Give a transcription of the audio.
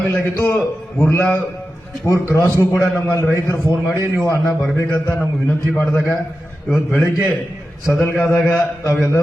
ಆಗಿತ್ತು. ಗುರ್ಲಾಪುರ್ ಕ್ರಾಸ್ಗೂ ಕೂಡ ನಮ್ಮಲ್ಲಿ ರೈತರು ಫೋನ್ ಮಾಡಿ ನೀವು ಅಣ್ಣ ಬರ್ಬೇಕಂತ ನಮ್ಗೆ ವಿನಂತಿ ಮಾಡಿದಾಗ, ಇವತ್ತು ಬೆಳಿಗ್ಗೆ ಸದಲ್ಗಾದಾಗ ತಾವೆಲ್ಲ.